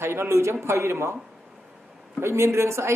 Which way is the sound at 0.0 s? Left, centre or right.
Right.